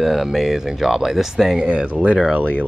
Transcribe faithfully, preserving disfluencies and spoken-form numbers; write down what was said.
An amazing job. Like, this thing is literally